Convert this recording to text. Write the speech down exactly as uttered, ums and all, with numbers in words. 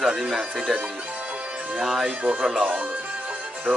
ဇာတိမာန်စိတ်ဓာတ်တွေအများကြီးပေါ်ထွက်လာအောင်လို့။